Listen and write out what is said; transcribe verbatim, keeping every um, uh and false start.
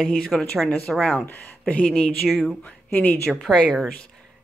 And he's gonna turn this around. But he needs you. He needs your prayers.